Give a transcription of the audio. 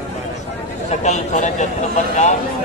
सकल सोन्या Jersey number 4.